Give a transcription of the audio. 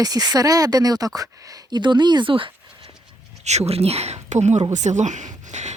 Десь із середини, отак і донизу чорні поморозило.